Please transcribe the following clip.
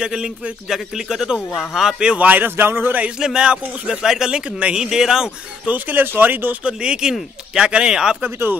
जाके लिंक पे जाके क्लिक करते हो तो वहाँ पे वायरस डाउनलोड हो रहा है, इसलिए मैं आपको उस वेबसाइट का लिंक नहीं दे रहा हूँ, तो उसके लिए सॉरी दोस्तों। लेकिन क्या करें, आपका भी तो।